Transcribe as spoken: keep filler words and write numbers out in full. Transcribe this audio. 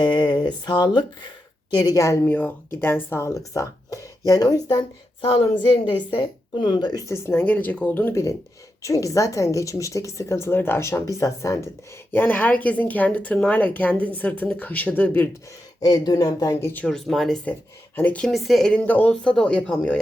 Ee, sağlık geri gelmiyor giden sağlıksa. Yani o yüzden sağlığınız yerindeyse bunun da üstesinden gelecek olduğunu bilin. Çünkü zaten geçmişteki sıkıntıları da aşan bizzat sendin. Yani herkesin kendi tırnağıyla kendi sırtını kaşıdığı bir dönemden geçiyoruz maalesef. Hani kimisi elinde olsa da yapamıyor.